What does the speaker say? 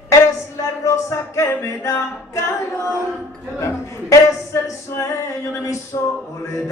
Eres la rosa que me da calor, eres el sueño de mi soledad.